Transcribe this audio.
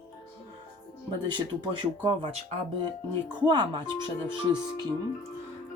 Będę się tu posiłkować, aby nie kłamać przede wszystkim.